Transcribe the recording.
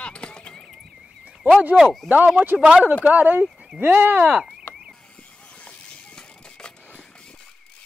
Ô, Joe, dá uma motivada no cara aí. Venha!